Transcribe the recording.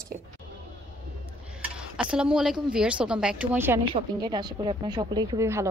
আসসালামু আলাইকুম viewers, welcome back to my channel shopping guide. আশা করি আপনারা সকলেই খুবই ভালো।